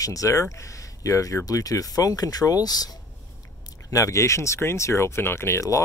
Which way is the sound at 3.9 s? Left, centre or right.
Left.